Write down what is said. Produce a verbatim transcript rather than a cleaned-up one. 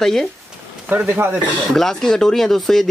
बताइए। सर दिखा देते सर। ग्लास की कटोरी है दोस्तों ये।